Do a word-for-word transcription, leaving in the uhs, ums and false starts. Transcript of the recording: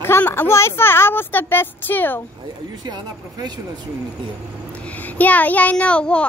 Come, well, I thought I was the best too. I, you see, I'm a professional swimming here. Yeah, yeah, I know. Well,